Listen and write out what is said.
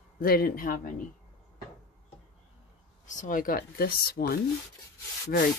They didn't have any. So I got this one. Very